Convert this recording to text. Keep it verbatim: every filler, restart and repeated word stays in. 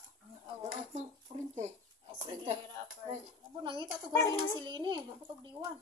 Oo. Dapat ng kurente. Sige, rapper. Abo nangita to gani na si Lini. Abo tog diwan.